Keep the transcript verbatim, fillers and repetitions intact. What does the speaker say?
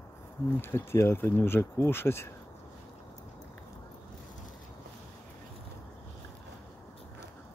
Не хотят они уже кушать.